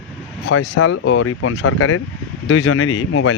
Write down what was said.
ফয়সাল ও রিপন সরকারের দুইজনেরই মোবাইল।